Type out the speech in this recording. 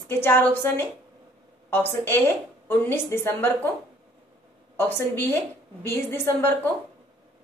इसके चार ऑप्शन है। ऑप्शन ए है 19 दिसंबर को, ऑप्शन बी है 20 दिसंबर को,